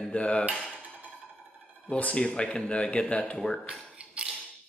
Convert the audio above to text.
And we'll see if I can get that to work.